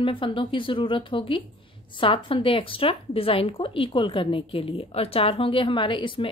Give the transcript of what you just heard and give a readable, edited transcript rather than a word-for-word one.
में फंदों की जरूरत होगी, 7 फंदे एक्स्ट्रा डिजाइन को इक्वल करने के लिए, और 4 होंगे हमारे इसमें।